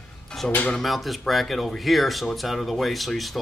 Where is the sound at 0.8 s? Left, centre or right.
Centre.